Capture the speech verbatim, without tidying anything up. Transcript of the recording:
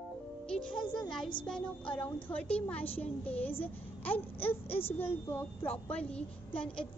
It has a lifespan of around thirty Martian days, and if it will work properly, then it